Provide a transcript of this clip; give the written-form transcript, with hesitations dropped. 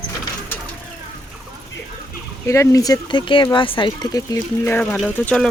এটা নিচের থেকে বা সাইড থেকে ক্লিপ নিলে আরো ভালো হতো। চলো।